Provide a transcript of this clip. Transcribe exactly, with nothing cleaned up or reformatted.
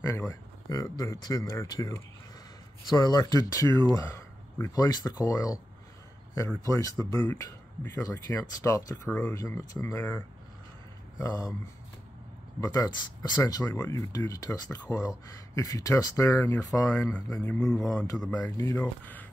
Anyway, it, it's in there too. So I elected to replace the coil and replace the boot because I can't stop the corrosion that's in there. Um, but that's essentially what you would do to test the coil. If you test there and you're fine, then you move on to the magneto.